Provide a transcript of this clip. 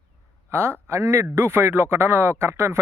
అన్ని డూ ఫైట్లు ఒక్కటన కరెక్ట్ అయిన.